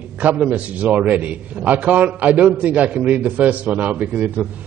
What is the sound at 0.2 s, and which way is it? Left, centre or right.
A man's voice, right.